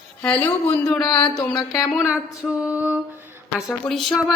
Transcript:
Hello বন্ধুরা, তোমরা কেমন আছো? আশা করি সবাই।